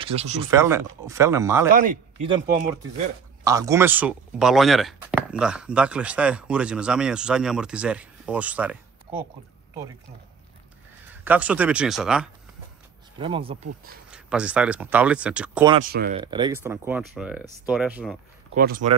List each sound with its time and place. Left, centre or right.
0.0 s speech: centre
1.7 s a man's voice: right
3.4 s speech: centre
9.1 s speech: centre
11.2 s speech: centre
13.2 s speech: centre
14.1 s speech: centre
15.9 s speech: right
16.2 s speech: centre
18.5 s speech: right